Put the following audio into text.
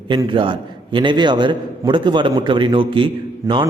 என்றார். எனவே அவர் முடக்குவாதமுற்றவரை நோக்கி, நான்